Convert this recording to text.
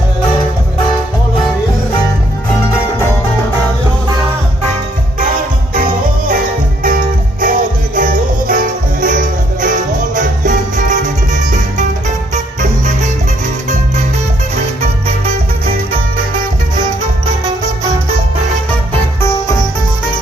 Ella siempre con los viernes, como una diosa, realmente la adoro. No tenga duda que ella siempre digo la.